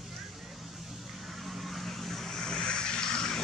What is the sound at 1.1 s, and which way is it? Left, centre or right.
Vehicle, centre.